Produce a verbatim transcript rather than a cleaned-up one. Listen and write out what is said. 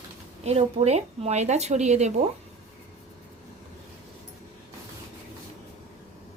এর ওপরে ময়দা ছড়িয়ে দেব।